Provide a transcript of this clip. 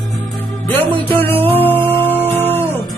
เดี๋ยวมึงจะรู้